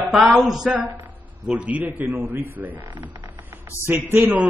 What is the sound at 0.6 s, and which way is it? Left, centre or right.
A man's voice, right.